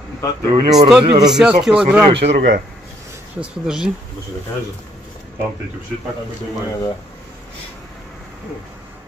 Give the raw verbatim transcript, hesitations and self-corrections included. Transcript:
И у него сто пятьдесят килограмм. Смотри, вообще другая. Сейчас, подожди. Слушай, такая же. Там ты вообще так поднимаешь. Да.